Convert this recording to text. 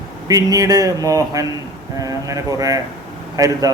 പിന്നീട് മോഹൻ, അങ്ങനെ കുറേ ഹരിദാസ്.